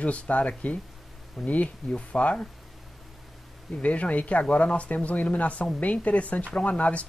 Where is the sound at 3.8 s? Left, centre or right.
Left.